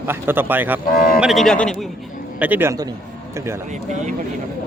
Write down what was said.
ไปตัวต่อไปครับไม่ได้จักเดือนตัวนี้อุ้ยได้จักเดือนตัวนี้จักเดือนละ ปีพอดีครับ